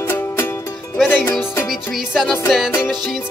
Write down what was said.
Where there used to be trees and are standing machines.